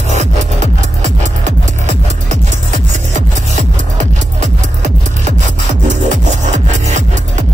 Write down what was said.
(no speech)